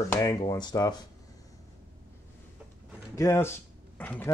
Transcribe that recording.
Angle and stuff. I guess I'm kind